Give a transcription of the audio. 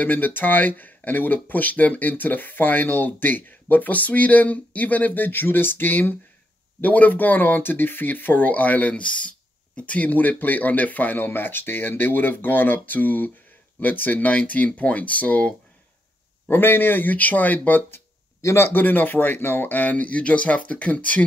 Them in the tie, and it would have pushed them into the final day. But for Sweden, even if they drew this game, they would have gone on to defeat Faroe Islands, the team who they play on their final match day, and they would have gone up to, let's say, 19 points. So, Romania, you tried, but you're not good enough right now, and you just have to continue.